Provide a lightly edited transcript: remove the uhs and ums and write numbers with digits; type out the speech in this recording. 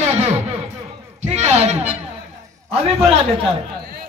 दो। ठीक है हाजी, अभी बुला देता हूँ।